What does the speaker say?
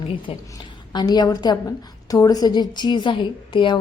घ्यायचं आहे आणि यावरती आपण थोडंसं जे चीज आहे ते.